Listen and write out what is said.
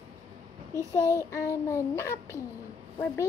We say I'm a nappy for baby.